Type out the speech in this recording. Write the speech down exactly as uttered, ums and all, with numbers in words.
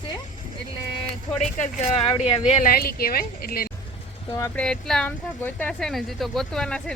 છે એટલે થોડીક જ આવડી આ વેલ આલી કહેવાય. એટલે તો આપણે એટલા આમથા ગોતા છે ને, હજી તો ગોતવાના છે.